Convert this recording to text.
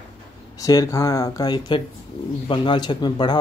शेर खां का इफेक्ट बंगाल क्षेत्र में बढ़ा।